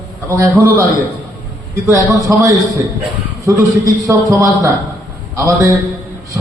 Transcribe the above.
এবং এখনও দাঁড়িয়েছে। কিন্তু এখন সময় এসছে, শুধু চিকিৎসক সমাজ না, আমাদের।